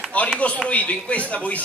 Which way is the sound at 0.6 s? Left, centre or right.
Left.